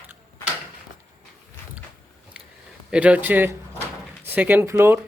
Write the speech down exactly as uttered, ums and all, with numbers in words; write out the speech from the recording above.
এটা হচ্ছে second floor.